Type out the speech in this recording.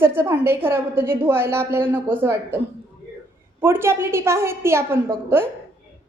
मिक्सरचं भांडंही खराब होतं, जे धुवायला आपल्याला नकोसं वाटतं. पुढची आपली टीप आहे ती आपण बघतोय.